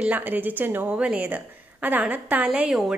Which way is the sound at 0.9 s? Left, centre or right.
Centre.